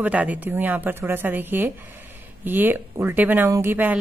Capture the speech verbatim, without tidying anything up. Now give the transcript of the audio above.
बता देती हूँ। यहाँ पर थोड़ा सा देखिए, ये उल्टे बनाऊंगी पहले।